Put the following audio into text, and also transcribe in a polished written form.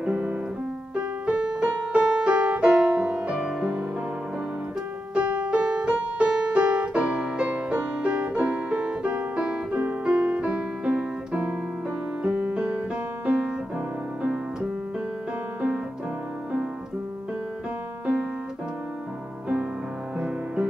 (no speech)